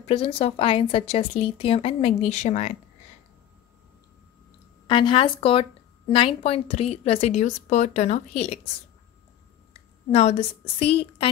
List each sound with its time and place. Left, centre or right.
0.0 s speech: centre
4.8 s speech: centre
10.1 s speech: centre